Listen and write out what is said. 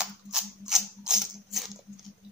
(no speech)